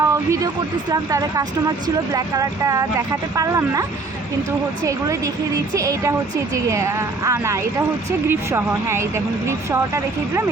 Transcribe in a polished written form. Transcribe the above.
Video করতেছিলাম, তাদের customer ছিল, ব্ল্যাক কালারটা দেখাতে পারলাম না, কিন্তু হচ্ছে এগুলোই দেখিয়ে দিচ্ছি। এইটা হচ্ছে যে আনা, এটা হচ্ছে গ্রিপ সহ। হ্যাঁ, এই দেখুন গ্রিপ সহটা দেখিয়ে দিলাম।